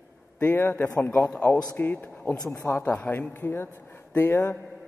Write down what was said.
Der, der von Gott ausgeht und zum Vater heimkehrt, der,